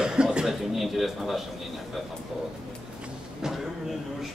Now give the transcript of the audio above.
Вот, кстати, мне интересно ваше мнение по этому поводу. Мое мнение очень.